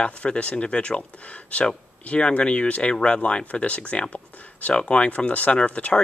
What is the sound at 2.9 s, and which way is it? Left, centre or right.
Speech, left.